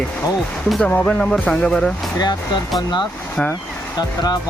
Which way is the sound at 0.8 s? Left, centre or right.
Left.